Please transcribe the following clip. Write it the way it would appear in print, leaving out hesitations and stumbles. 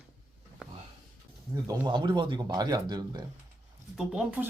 아, 근데 너무 아무리 봐도 이건 말이 안 되는데. 또 펌프.